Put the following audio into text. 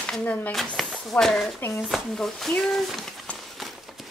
And then my sweater things can go here.